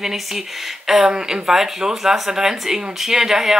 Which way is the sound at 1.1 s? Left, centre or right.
Right.